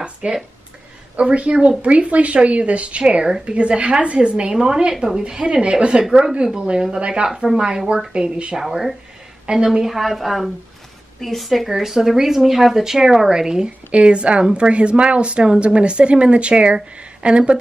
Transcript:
Basket. Over here, we'll briefly show you this chair because it has his name on it, but we've hidden it with a Grogu balloon that I got from my work baby shower. And then we have these stickers. So the reason we have the chair already is for his milestones. I'm going to sit him in the chair and then put